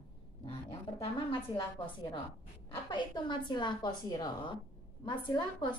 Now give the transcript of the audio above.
Nah, yang pertama mad silah qasirah. Apa itu mad silah qasirah? Mad silah